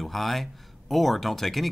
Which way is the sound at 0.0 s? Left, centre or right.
Centre.